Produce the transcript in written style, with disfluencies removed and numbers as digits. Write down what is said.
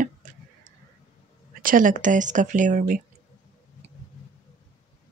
अच्छा लगता है इसका फ्लेवर भी।